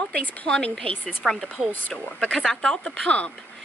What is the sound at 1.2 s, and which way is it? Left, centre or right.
Speech, centre.